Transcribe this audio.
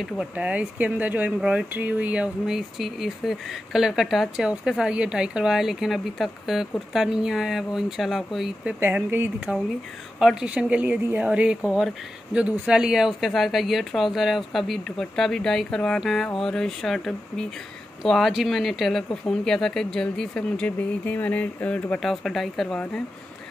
दुपट्टा है, इसके अंदर जो एम्ब्रॉयडरी हुई है उसमें इस कलर का टच है, उसके साथ ये डाई करवाया, लेकिन अभी तक कुर्ता नहीं आया है। वो इंशाल्लाह आपको ईद पे पहन के ही दिखाऊंगी। और ट्यूशन के लिए दिया है। और एक और जो दूसरा लिया है उसके साथ का ये ट्राउज़र है, उसका भी दुपट्टा भी डाई करवाना है और शर्ट भी। तो आज ही मैंने टेलर को फ़ोन किया था कि जल्दी से मुझे भेज दें, मैंने दुपट्टा उसका डाई करवाना है।